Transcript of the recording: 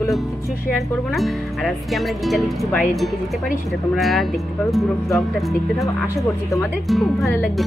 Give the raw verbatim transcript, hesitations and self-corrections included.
কিছু শেয়ার করবো না। আর আজকে আমরা বিকালে একটু বাইরের দিকে যেতে পারি, সেটা তোমরা দেখতে পাবে, পুরো ব্লগটা দেখতে থাকো। আশা করছি তোমাদের খুব ভালো লাগবে।